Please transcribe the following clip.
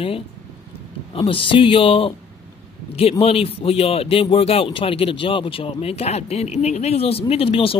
Man. I'ma sue y'all, get money for y'all, then work out and try to get a job with y'all, man. God damn, niggas be on some.